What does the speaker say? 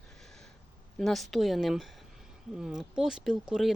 Настояним поспіл куриний.